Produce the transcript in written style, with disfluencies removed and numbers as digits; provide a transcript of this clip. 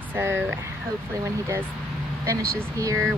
So hopefully when he finishes here,